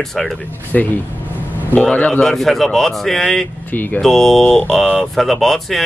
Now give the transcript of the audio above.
Side पे। सही। और अगर फैजाबाद से आए, ठीक है, तो फैजाबाद से।